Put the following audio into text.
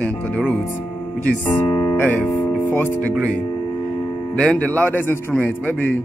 To the root, which is F, the first degree. Then the loudest instrument, maybe.